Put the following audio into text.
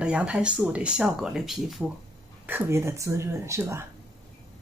羊胎素这效果，这皮肤特别的滋润，是吧？